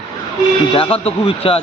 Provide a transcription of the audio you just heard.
দেখার তো খুব ইচ্ছা আছে।